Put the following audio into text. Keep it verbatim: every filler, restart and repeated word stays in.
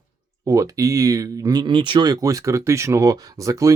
От, і ні- нічого якогось критичного заклинення.